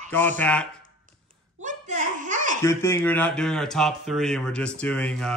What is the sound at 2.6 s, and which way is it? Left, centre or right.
A man's voice, centre.